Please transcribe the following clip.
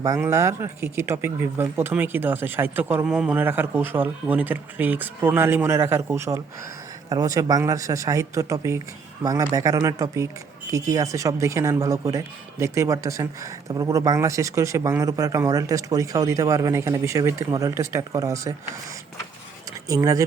বাংলার কী কী টপিক, প্রথমে কী দেওয়া আছে? সাহিত্যকর্ম মনে রাখার কৌশল, গণিতের ট্রিক্স, প্রণালী মনে রাখার কৌশল, তারপর হচ্ছে বাংলার সাহিত্য টপিক, বাংলা ব্যাকরণের টপিক কী কী আছে সব দেখে নেন ভালো করে, দেখতেই পারতেছেন। তারপর পুরো বাংলা শেষ করে সে বাংলার উপর একটা মডেল টেস্ট পরীক্ষাও দিতে পারবেন, এখানে বিষয়ভিত্তিক model test add করা আছে। ইংরাজি।